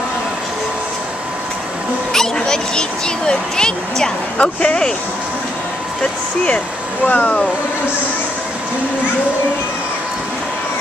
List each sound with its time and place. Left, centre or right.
2.1 s speech: centre
7.1 s speech: left